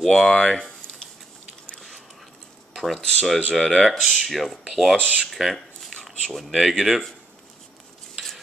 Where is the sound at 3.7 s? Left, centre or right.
Centre.